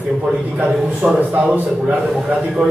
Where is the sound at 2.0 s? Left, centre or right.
Centre.